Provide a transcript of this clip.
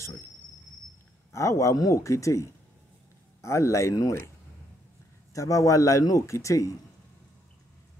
Sọ yìí, a wàá mú òkété yìí, a la inú ẹ̀. Tá a bá wá la inú òkété yìí.